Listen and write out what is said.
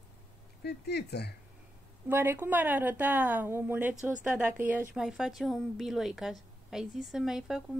Fetiță. Oare cum ar arăta omulețul ăsta dacă i-aș mai face un biloi? Că ai zis să mai fac un